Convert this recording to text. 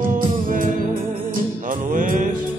Volver a nuestro.